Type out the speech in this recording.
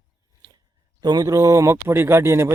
તો મિત્રો, મગફળી કાઢી અને.